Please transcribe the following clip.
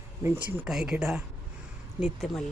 ಮೆಣಸಿನ್ಕಾಯಿ ಗಿಡ, ನಿತ್ಯ ಮಲ್ಲೆ.